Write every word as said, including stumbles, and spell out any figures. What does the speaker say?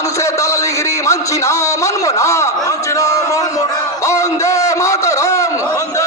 মানুষের দালালিগিরি মানছি না, মানব না। মানছি না, মানবো না। বন্দে মাতরম। বন্দে।